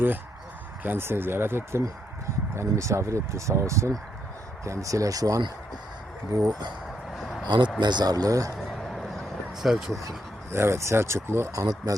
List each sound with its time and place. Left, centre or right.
0.8 s speech: right
7.2 s a sound: centre
7.4 s speech: right
8.7 s a sound: centre
10.5 s speech: right
11.5 s speech: right